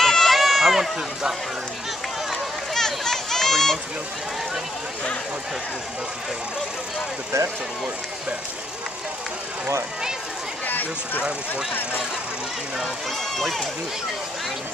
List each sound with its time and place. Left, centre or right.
0.0 s run: centre
2.7 s a sound: centre
10.7 s speech: left
13.4 s speech: centre